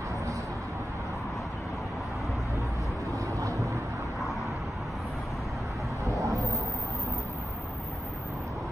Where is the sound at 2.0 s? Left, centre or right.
Centre.